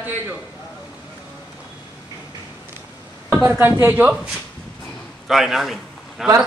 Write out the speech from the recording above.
Barkanteejo. Barkanteejo? Kay, na min.